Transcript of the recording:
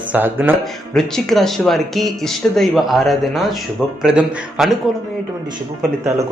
సాగనం. వృశ్చిక రాశి వారికి ఇష్టదైవ ఆరాధన శుభప్రదం. అనుకూలమైనటువంటి శుభ ఫలితాల.